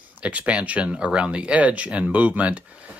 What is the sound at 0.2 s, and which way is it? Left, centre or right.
Speech, centre.